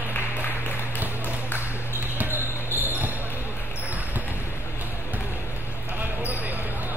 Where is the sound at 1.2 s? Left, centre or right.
Left.